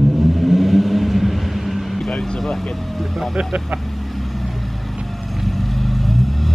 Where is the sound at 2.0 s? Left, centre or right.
Centre.